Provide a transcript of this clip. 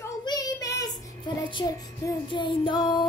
Remix for the children know.